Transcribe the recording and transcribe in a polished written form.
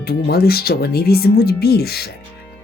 Думали, що вони візьмуть більше.